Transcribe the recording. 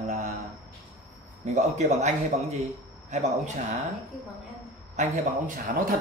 Là mình gọi ông kia bằng anh hay bằng gì? Hay bằng ông xã? Kêu bằng anh. Anh hay bằng ông xã? Nói thật.